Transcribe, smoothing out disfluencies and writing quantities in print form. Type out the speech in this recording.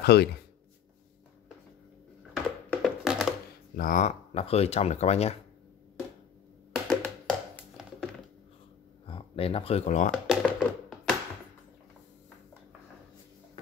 Hơi này. Đó, nắp hơi trong này các bác nhé. Đó, đây nắp hơi của nó.